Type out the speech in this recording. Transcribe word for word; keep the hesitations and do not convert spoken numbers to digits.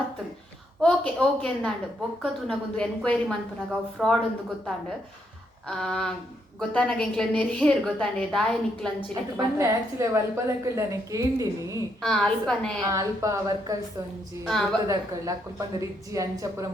ಬತ್ತುಂಡು. Okay okay ಅಂದಾಂಡ್. ಬೊಕ್ಕ ತೂನಗೊಂದು enquiry ಮನ್ಪುನಾಗ ಅವು fraud ಒಂದು ಗೊತ್ತಾಂಡ್. ಆ, ಗೊತ್ತಾನಾಗ ಎಂಕ್ಲೆ ನೆರಿಯೇರ್ ಗೊತ್ತಾಂಡೆ, ದಾಯ ನಿಕ್ಲಂಚಿನ. ಅದು ಬಂದೆ ಆಕ್ಚುಲಿ ಅಲ್ಪದಕ್ಕಲ್ದಾನೆ ಕೇಂಡಿನಿ. ಆ, ಅಲ್ಪನೆ. ಆ, ಅಲ್ಪ ವರ್ಕರ್ಸ್ ಒಂಜಿ ಆ, ಗೊತ್ತದಕ್ಕಲ್ಲ ಅಕ್ಕುಲ್ ಪಂದ್ರ ಇಜ್ಜಿ ಅಂಚ ಪೂರ.